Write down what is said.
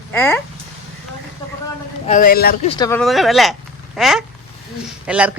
അതെ, എല്ലാവർക്കും ഇഷ്ടപ്പെടുന്നത് അല്ലേ? എല്ലാവർക്കും.